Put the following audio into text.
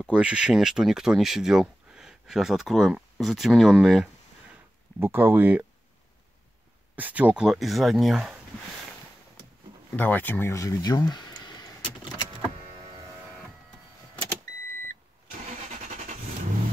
Такое ощущение, что никто не сидел. Сейчас откроем затемненные боковые стекла и задние. Давайте мы ее заведем.